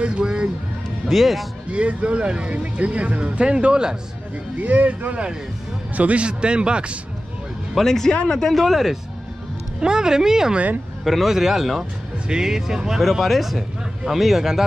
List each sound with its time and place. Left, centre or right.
0.0 s music: right
1.0 s speech: centre
1.7 s speech: right
4.6 s a man's voice: right
7.8 s speech: centre
8.1 s speech: left
8.4 s speech: centre
9.8 s speech: centre
13.1 s speech: centre